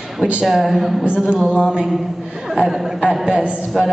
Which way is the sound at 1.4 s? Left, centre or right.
Right.